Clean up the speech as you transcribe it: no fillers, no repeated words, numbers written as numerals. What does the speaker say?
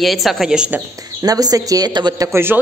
Яйца, конечно, на высоте. Это вот такой желтый.